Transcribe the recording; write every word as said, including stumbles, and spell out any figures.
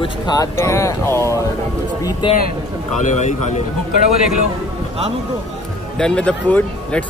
कुछ खाते हैं और कुछ पीते हैं। खा ले भाई, खा ले। भुक्कड़ों को देख लो। Done with the food, let's.